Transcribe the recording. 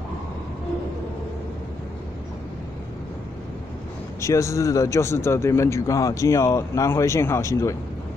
7月4日的就是折叠门莒光号，经由南回线号新竹。